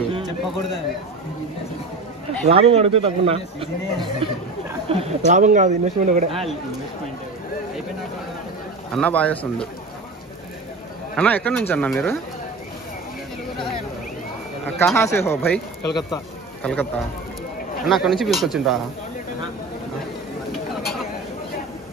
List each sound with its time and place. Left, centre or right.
2.4 s speech: right
8.9 s speech: centre
11.1 s speech: centre
14.8 s speech: centre
17.8 s speech: centre